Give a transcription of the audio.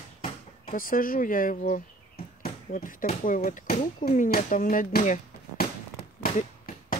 Посажу я его вот в такой вот круг у меня там на дне.